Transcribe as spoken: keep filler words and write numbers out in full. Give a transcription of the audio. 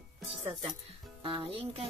事實上，啊，應該。